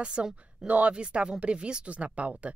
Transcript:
Ação, 9 estavam previstos na pauta.